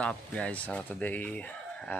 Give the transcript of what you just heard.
Up guys, so today